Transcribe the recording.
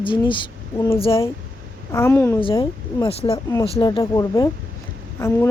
জিনিস অনুযায়ী, আম অনুযায়ী মশলাটা করবে। আমগুলো।